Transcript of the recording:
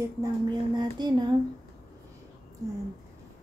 Ng meal natin, ah. Yan.